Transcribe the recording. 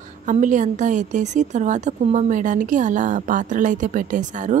అమ్మిలి అంతా ఎత్తేసి తర్వాత కుంభం వేయడానికి అలా పాత్రలు అయితే పెట్టేశారు.